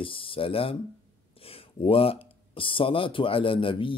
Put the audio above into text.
السلام، والصلاة على نبي.